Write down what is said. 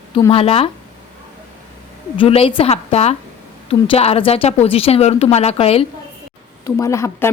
तुम्हाला जुलैचा हप्ता तुमच्या अर्जाच्या पोझिशनवरून तुम्हाला कळेल. तुम्हाला हप्ता.